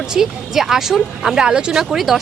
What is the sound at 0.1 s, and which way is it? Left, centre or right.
Speech, centre.